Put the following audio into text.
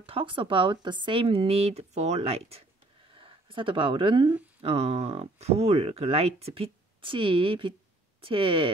Talks about the same need for light. 사도 바울은 불, 그 light, 빛의.